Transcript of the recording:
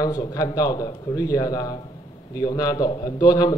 刚所看到的 Korea 啦、Leonardo，很多他们。